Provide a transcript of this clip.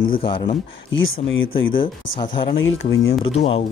കാരണം ഈ സമയത്ത് ഇത് സാധാരണയിൽ കവിഞ്ഞ് മൃദുവാവുക.